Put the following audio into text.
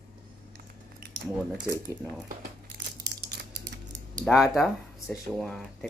I'm gonna take it now. Daughter says she want to take.